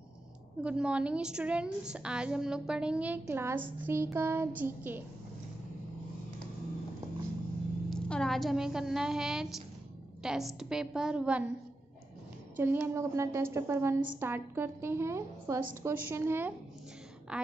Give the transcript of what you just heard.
Good morning students, आज हम लोग पढ़ेंगे क्लास 3 का जीके और आज हमें करना है टेस्ट पेपर 1। चलिए हम लोग अपना test paper 1 start करते हैं। फर्स्ट क्वेश्चन है,